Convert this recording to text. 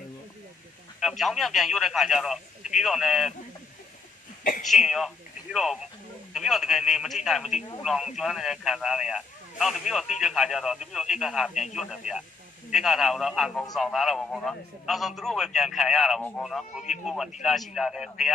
ပြောင်းပြန်ပြန်ရွတ်တဲ့ခါကျတော့ တပည့်တော်နဲ့ရှင်ရော တပည့်တော်တကယ်နေမထိနိုင်မထိပူလောင်ကျွမ်းနေတဲ့ခံစားရ။ နောက်တပည့်တော်သိတဲ့ခါကျတော့ တပည့်တော်ဧကထာပြန်ရွတ်တယ်ဗျ။ ဧကထာကိုတော့အာငုံဆောင်သားတော့ပေါ့နော်။ နောက်ဆုံးသူတို့ပဲပြန်ခံရတာပေါ့နော်။ ကိုပြီးကိုမှတီလာရှိလာတယ်ဖေ။